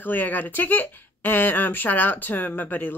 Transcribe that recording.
Luckily, I got a ticket, and shout out to my buddy